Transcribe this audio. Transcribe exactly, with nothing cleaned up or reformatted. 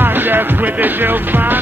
Yes, with the Jill sign.